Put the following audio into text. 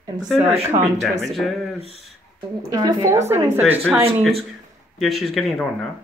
And so I can't twist it. If you're forcing such tiny... Yeah, she's getting it on now.